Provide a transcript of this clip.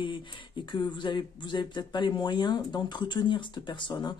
Et que vous avez peut-être pas les moyens d'entretenir cette personne. Hein.